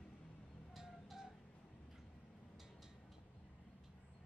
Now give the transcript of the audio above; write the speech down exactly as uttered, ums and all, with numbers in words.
(no speech)